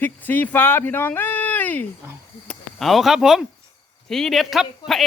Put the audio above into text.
พริกชี้ฟ้าพี่น้องเอ้ย เอาครับผม ทีเด็ดครับพระเอก